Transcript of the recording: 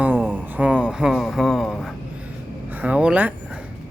ฮ่อฮ่อฮ่อเอาละ